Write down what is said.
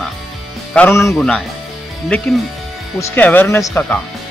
कानूनन गुनाह है, लेकिन उसके अवेयरनेस का काम।